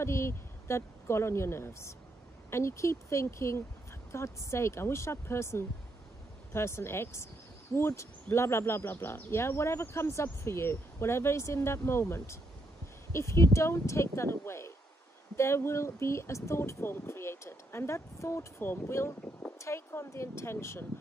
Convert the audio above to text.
That got on your nerves, and you keep thinking, for God's sake, I wish that person X would blah, blah, blah, blah, blah. Yeah, whatever comes up for you, whatever is in that moment. If you don't take that away, there will be a thought form created, and that thought form will take on the intention.